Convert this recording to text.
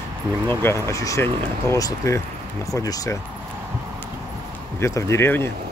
Немного ощущения того, что ты находишься где-то в деревне.